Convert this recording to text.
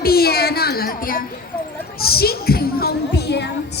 Npias no lawv tias sib kheem haus npias.